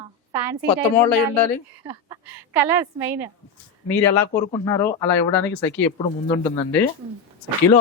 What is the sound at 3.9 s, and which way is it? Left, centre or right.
Speech, centre.